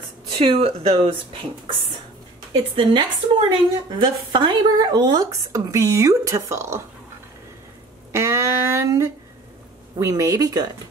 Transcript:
To those pinks. It's the next morning. The fiber looks beautiful. And we may be good.